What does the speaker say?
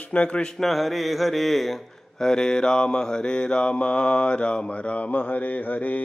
Krishna Krishna Hare Hare, Hare Rama Hare Rama Rama Rama Hare Hare.